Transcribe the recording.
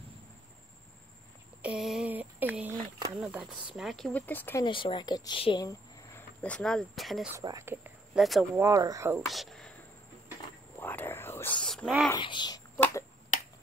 I'm about to smack you with this tennis racket, Shin. That's not a tennis racket. That's a water hose. Water hose smash! What the?